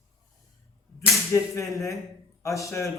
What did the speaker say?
Düz cetvelle aşağıya.